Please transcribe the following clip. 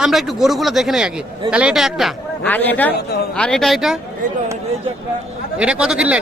আমরা একটু গরুগুলো দেখে নেই আগে। তাহলে এটা একটা, আর এটা, আর এটা, এটা এটা কত কিনলেন?